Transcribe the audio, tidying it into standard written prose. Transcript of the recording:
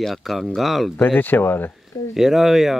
Kangal. Păi de ce oare? Era ăia.